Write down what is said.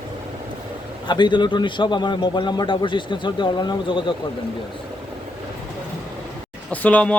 Abid electronics shop. আমার mobile নাম্বারটা অবশ্যই স্ক্রিনশট দিয়ে অনলাইন যোগাযোগ করবেন ভিউয়ার্স। আসসালামু।